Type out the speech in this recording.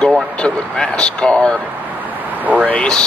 Going to the NASCAR race.